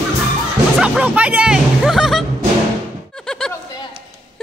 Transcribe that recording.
Saprong pai de.